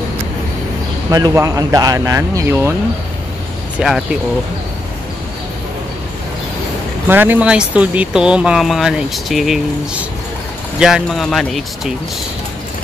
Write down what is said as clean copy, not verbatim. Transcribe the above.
Maluwang ang daanan ngayon. Si ate oh. Maraming mga stall dito, mga money exchange. Diyan mga money exchange.